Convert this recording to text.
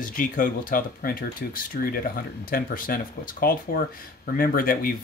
Gcode will tell the printer to extrude at 110% of what's called for. Remember that we've